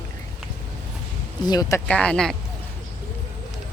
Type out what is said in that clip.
หิ้วตะกร้าหนัก